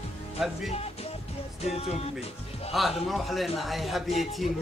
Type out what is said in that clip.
Happy 18-ka May. Haa, dhammaan waxaan leenahay happy 18.